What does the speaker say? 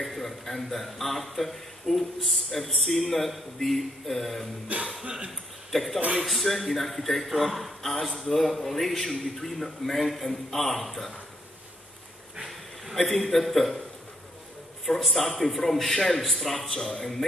And art, who have seen the tectonics in architecture as the relation between man and art. I think that starting from shell structure and